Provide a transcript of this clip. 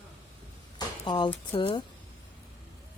6.